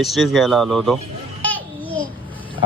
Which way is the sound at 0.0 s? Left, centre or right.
Centre.